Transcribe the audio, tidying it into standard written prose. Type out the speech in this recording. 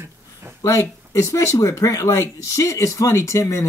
Like, especially with parent, like, shit is funny 10 minutes.